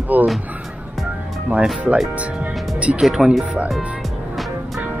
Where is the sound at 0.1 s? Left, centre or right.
Right.